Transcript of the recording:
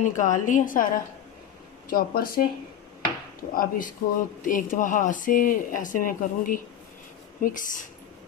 निकाल लिया सारा चॉपर से। तो अब इसको एक दफ़ा हाथ से ऐसे मैं करूँगी मिक्स।